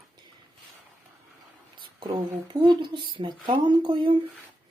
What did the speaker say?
Цукрову пудру з сметанкою.